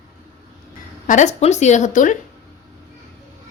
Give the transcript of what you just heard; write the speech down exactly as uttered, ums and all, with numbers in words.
அரை ஸ்பூன் சீரகத்தூள்.